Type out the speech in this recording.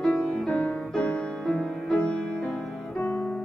(no speech)